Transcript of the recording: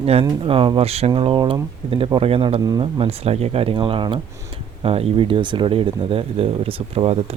ഞാൻ വർഷങ്ങളോളം ഇതിന്റെ പുറകെ നടന്ന് മനസ്സിലാക്കിയ കാര്യങ്ങളാണ് ഈ വീഡിയോസിലൂടെ ഇടുന്നത്. ഇത് ഒരു സുപ്രഭാതത്തിൽ.